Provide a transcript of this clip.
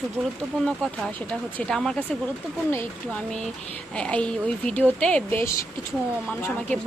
গুরুত্বপূর্ণ কথা সেটা হচ্ছে, এটা আমার কাছে গুরুত্বপূর্ণ একটু। আমি ওই ভিডিওতে বেশ কিছু মানুষ আমাকে।